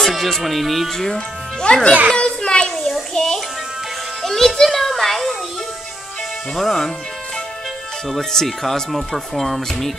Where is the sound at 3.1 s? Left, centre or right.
Centre.